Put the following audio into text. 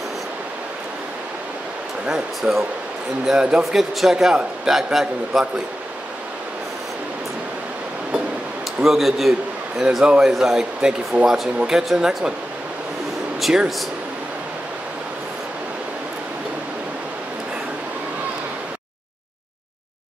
All right, so, and don't forget to check out Backpacking with Buckley. Real good dude. And as always, I thank you for watching. We'll catch you in the next one. Cheers.